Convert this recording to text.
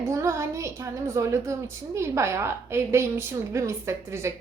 Bunu hani kendimi zorladığım için değil, bayağı evdeymişim gibi mi hissettirecek?